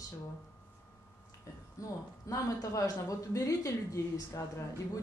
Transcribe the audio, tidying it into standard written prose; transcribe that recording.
Всего. Но нам это важно. Вот уберите людей из кадра, и будет.